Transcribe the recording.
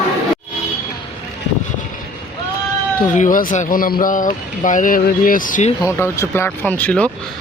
তো ভিউয়ার্স, এখন আমরা বাইরে বেরিয়ে এসেছি। ওটা হচ্ছে প্ল্যাটফর্ম ছিল।